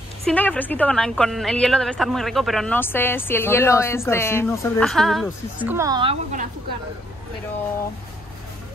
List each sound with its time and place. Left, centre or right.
0.2 s a woman's voice: centre